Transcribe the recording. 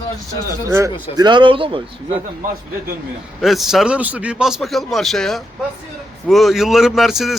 Evet, Dilara orada mı? Zaten marş bile dönmüyor. Evet Serdar Usta, bir bas bakalım marşa ya. Basıyorum. Bu yılların Mercedes.